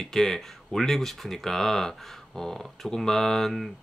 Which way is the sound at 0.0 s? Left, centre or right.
Centre.